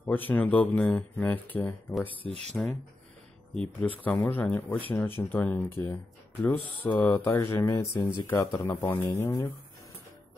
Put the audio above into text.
Очень удобные, мягкие, эластичные. И плюс к тому же они очень-очень тоненькие. Плюс также имеется индикатор наполнения у них.